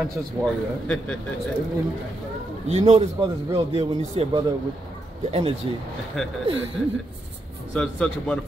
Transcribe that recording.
Conscious warrior. I mean, you know this brother's real deal when you see a brother with the energy. Such a wonderful.